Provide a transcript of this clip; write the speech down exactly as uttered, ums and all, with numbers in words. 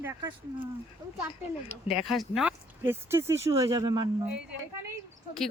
দেখাস না। দেখাস না, প্রেস্টিজ ইস্যু হয়ে যাবে মান্য। কি?